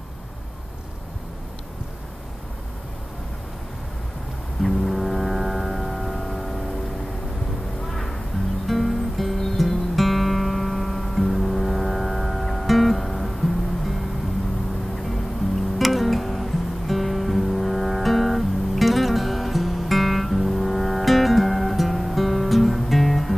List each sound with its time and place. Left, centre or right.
4.6 s foghorn: centre
7.9 s music: centre
15.8 s music: centre